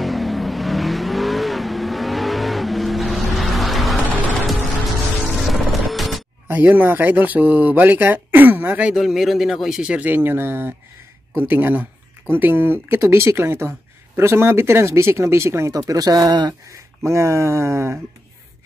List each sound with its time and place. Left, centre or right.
0.0 s vehicle: centre
5.2 s music: centre
6.4 s speech: right
9.0 s a man's voice: centre
10.1 s speech: right
15.7 s speech: right
16.6 s speech: right